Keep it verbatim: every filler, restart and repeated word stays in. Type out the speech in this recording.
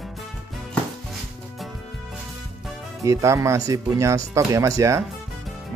Kita masih punya stok ya Mas ya.